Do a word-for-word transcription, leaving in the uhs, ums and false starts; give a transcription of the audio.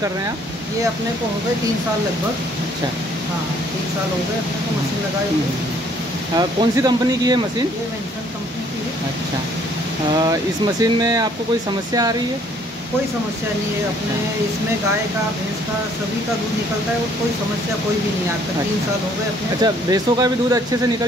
कर रहे हैं आप? ये अपने को हो गए तीन साल लगभग। अच्छा। हाँ, तीन साल हो गए अपने को मशीन लगाए हुए। आ, कौन सी कंपनी की है मशीन? ये वेंसन कंपनी की है। अच्छा, आ, इस मशीन में आपको कोई समस्या आ रही है? कोई समस्या नहीं है अपने इसमें, गाय का, भैंस का, सभी का दूध निकलता है और कोई समस्या कोई भी नहीं आता। तीन साल हो गए अपने। अच्छा, भैंसों का भी दूध अच्छे से निकल।